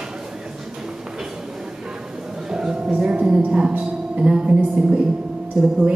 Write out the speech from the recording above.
Was preserved and attached, anachronistically, to the.